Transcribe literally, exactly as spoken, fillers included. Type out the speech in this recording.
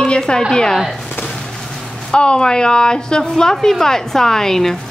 Genius idea. Oh my gosh, the fluffy butt sign.